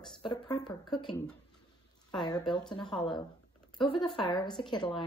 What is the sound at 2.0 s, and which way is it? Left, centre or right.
Speech, centre.